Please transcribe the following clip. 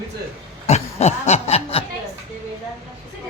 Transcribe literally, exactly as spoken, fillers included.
हा, म्हणून म्हटलं, ते वेदांतला.